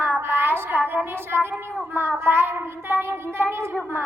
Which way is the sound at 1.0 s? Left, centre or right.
Right.